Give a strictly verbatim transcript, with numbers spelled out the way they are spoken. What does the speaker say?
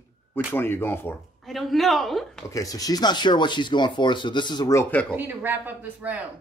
Which one are you going for? I don't know. Okay, so she's not sure what she's going for, so this is a real pickle. We need to wrap up this round.